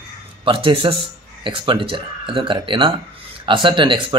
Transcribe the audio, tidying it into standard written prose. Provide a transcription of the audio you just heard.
Purchases expenditure அதுவும் correct. ஏன்னா asset and.